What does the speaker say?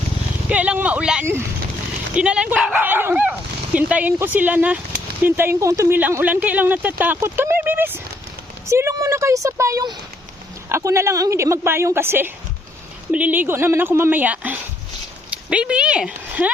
Kaya lang maulan. Dinalan ko ng payong. Hintayin ko sila na. Hintayin kong tumila ang ulan. Kaya lang natatakot. Come here, babies. Silong muna kayo sa payong. Ako na lang ang hindi magpayong kasi maliligo naman ako mamaya. Baby! Ha?